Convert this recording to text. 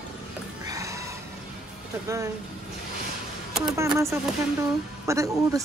I don't know. I want to buy myself a candle, but they're all the